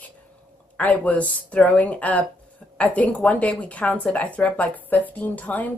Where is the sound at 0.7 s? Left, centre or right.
Left.